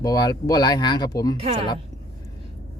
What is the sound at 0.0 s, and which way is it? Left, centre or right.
Speech, centre.